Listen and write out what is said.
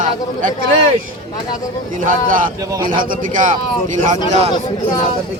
31, 3000, 3000 টাকা, 3000, 3000।